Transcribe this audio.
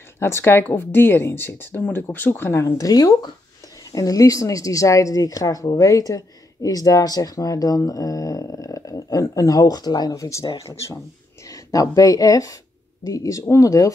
Laten we eens kijken of die erin zit. Dan moet ik op zoek gaan naar een driehoek. En het liefst dan is die zijde die ik graag wil weten, is daar zeg maar dan een hoogtelijn of iets dergelijks van. Nou, BF die is onderdeel.